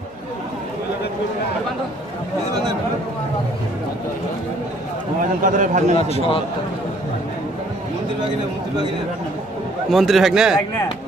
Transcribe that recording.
মন্ত্রী ভাগ্নে।